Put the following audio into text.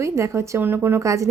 দেখা হচ্ছে অন্য কোনো কাজ নিয়ে।